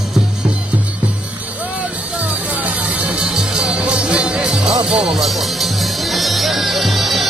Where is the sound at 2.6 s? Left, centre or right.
Centre.